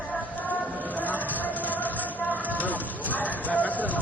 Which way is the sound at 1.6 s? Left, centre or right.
Left.